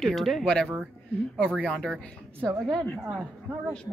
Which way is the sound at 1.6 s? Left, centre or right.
Centre.